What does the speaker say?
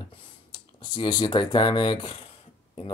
CSC Titanic.